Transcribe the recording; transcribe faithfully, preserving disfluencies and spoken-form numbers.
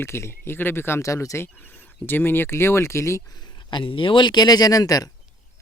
केली. इकडे बी काम चालूच आहे. जमीन एक लेवल केली आणि लेवल केल्याच्या नंतर.